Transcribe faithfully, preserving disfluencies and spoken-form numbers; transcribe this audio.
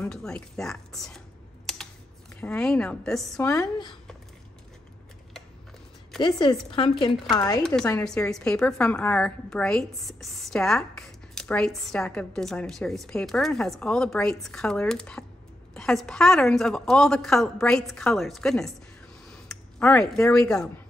Like that. Okay, now this one. This is Pumpkin Pie Designer Series paper from our Brights stack. Bright stack of Designer Series paper. It has all the Brights colors, has patterns of all the col- Brights colors. Goodness. All right, there we go.